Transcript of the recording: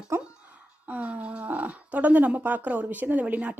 வணக்கம். தொடர்ந்து நம்ம பார்க்குற ஒரு விஷயம் இந்த வெளிநாட்டு.